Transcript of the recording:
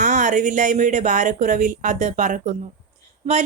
ആ അറിവില്ലായ്മയുടെ ഭാരക്കുറവിൽ അത് പറക്കുന്നു.